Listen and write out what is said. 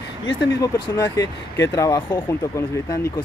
Y este mismo personaje que trabajó junto con los británicos.